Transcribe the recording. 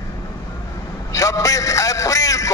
26 अप्रैल को।